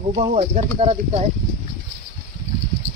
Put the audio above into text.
हूबहू अजगर की तरह दिखता है।